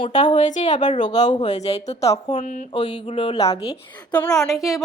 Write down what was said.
মোটা হয়ে যায় আবার রোগাও হয়ে যায়, তো তখন ওইগুলো লাগে। তোমরা অনেকেই।